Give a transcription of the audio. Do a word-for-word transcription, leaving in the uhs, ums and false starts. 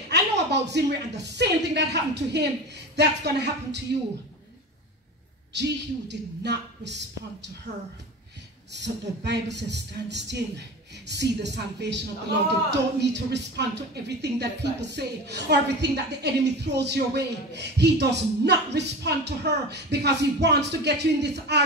I know about Zimri and the same thing that happened to him, that's gonna happen to you. Jehu did not respond to her. So the Bible says, stand still. See the salvation of the Lord. You don't need to respond to everything that people say or everything that the enemy throws your way. He does not respond to her because he wants to get you in this